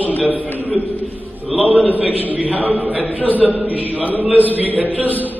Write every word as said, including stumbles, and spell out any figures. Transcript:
They're filled with love and affection. We have to address that issue. Unless we address